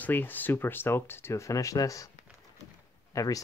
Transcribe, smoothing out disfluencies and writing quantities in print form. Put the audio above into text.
Super stoked to have finished this. Every